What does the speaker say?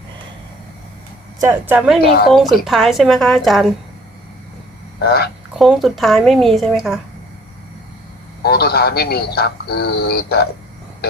จะไม่มีโค้งสุดท้ายใช่ไหมคะอาจารย์ นะ โค้งสุดท้ายไม่มีใช่ไหมคะ โค้งสุดท้ายไม่มีครับ คือจะ